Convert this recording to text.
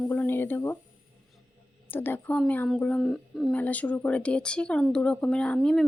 আমগুলো নেড়ে দেবো। তো দেখো আমি আমগুলো মেলা শুরু করে দিয়েছি, কারণ দু রকমের আমই আমি।